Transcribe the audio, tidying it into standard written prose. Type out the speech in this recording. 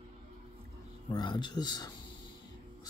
Rogers.